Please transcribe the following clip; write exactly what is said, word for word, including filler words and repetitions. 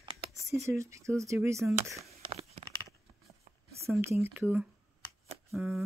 Scissors, because there isn't something to uh,